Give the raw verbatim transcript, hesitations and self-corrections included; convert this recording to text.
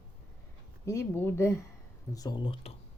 І буде золото.